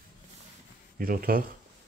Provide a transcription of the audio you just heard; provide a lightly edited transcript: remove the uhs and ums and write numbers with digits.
Bir otaq.